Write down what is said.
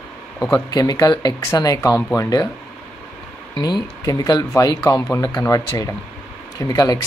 ఒక chemical X అనే కాంపౌండ్ని chemical why compound convert చేయడం. Chemical X.